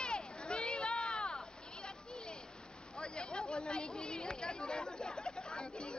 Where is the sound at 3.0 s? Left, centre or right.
Left.